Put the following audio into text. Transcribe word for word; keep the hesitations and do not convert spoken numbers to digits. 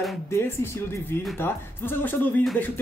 Desse estilo de vídeo, tá? Se você gostou do vídeo, deixa o teu